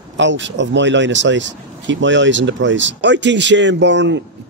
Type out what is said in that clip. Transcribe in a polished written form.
Out of my line of sight. Keep my eyes on the prize. I think Shane Byrne.